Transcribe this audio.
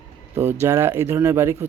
তো যারা এই ধরনের বাড়ি